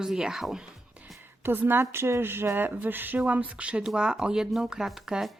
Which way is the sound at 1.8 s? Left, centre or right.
Right.